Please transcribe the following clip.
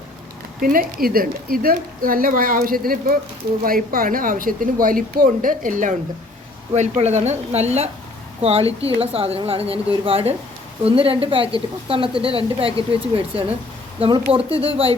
പിന്നെ ഇതുണ്ട്. ഇത് നല്ല ആവശ്യത്തിന് ഇപ്പോൾ വൈപ്പാണ്, ആവശ്യത്തിന് വലിപ്പമുണ്ട്, എല്ലാം ഉണ്ട്, വലിപ്പമുള്ളതാണ്. നല്ല ക്വാളിറ്റിയുള്ള സാധനങ്ങളാണ്. ഞാനിത് ഒരുപാട് 1-2 പാക്കറ്റ്, 10 എണ്ണത്തിന്റെ 2 പാക്കറ്റ് വെച്ച് മേടിച്ചതാണ്. നമ്മൾ പുറത്ത് ഇത്.